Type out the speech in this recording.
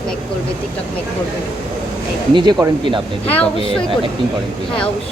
Make করবে, TikTok make করবে। এই। নিজে করেন কিনা আপনি? হ্যাঁ, অবশ্যই করি। অ্যাক্টিং করেন কিনা? হ্যাঁ, অবশ্যই।